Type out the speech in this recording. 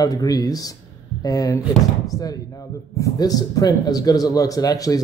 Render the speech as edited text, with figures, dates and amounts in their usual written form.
Degrees, and it's steady. Now, this print, as good as it looks, it actually is